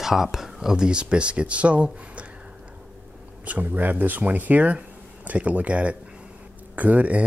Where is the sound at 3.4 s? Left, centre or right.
Right.